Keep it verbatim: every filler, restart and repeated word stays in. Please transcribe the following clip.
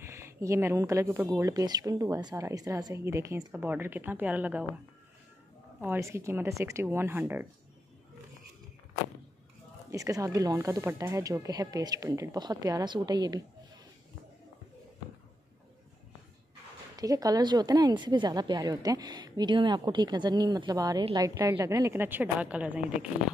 ये maroon colour के ऊपर gold paste print हुआ है सारा इस तरह से। ये देखें इसका बॉर्डर कितना प्यारा लगा हुआ है और इसकी कीमत है sixty one hundred. इसके साथ भी लॉन का दुपट्टा है जो कि है पेस्ट प्रिंटेड। बहुत प्यारा सूट है ये भी, ठीक है। कलर्स जो होते हैं ना इनसे भी ज़्यादा प्यारे होते हैं। वीडियो में आपको ठीक नज़र नहीं मतलब आ रहे, लाइट लाइट लग रहे हैं, लेकिन अच्छे डार्क कलर्स हैं। ये देखें यहाँ।